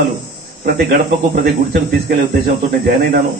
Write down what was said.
ప్రతి గడపకు ప్రతి గుడిసెకు తీసుకెళ్లే ఉద్దేశంతో నేను జాయిన్ అయినాను.